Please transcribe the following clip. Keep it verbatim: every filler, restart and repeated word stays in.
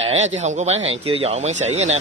Chứ không có bán hàng chưa dọn bán sỉ nha anh em.